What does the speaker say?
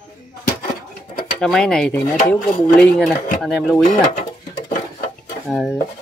Cái máy này thì nó thiếu cái bu ly nha nè, anh em lưu ý nha.